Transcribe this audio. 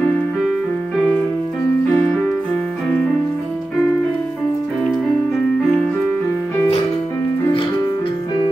(no speech)